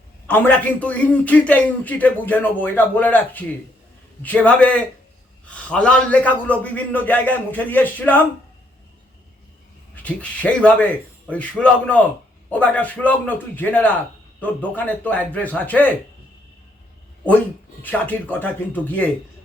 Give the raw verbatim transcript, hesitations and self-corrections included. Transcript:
আমরা কিন্তু ইঞ্চিতে ইঞ্চিতে বুঝে নেবো, এটা বলে রাখছি। যেভাবে হালাল লেখাগুলো বিভিন্ন জায়গায় মুছে দিয়ে এসেছিলাম, ঠিক সেইভাবে ওই সুলগ্ন, ও বেটা সুলগ্ন, তুই জেনে রাখ, তোর দোকানের তো অ্যাড্রেস আছে, ওই জাতির কথা কিন্তু গিয়ে।